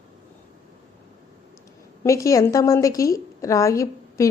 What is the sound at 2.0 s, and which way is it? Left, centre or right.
A woman's voice, centre.